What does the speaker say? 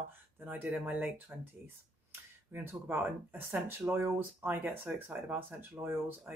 than I did in my late 20s. We're going to talk about essential oils. I get so excited about essential oils. I